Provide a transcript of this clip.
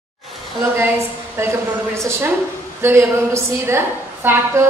Hello guys, welcome to the video session. Today we are going to see the factors.